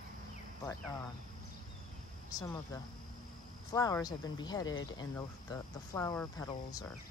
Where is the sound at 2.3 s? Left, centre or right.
Centre.